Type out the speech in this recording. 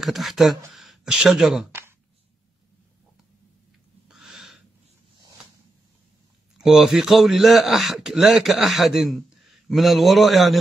تحت الشجرة. وفي قول لا كأحد من الوراء يعني.